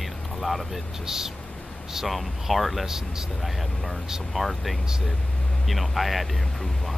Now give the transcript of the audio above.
A lot of it just some hard lessons that I had to learn, some hard things that, you know, I had to improve on.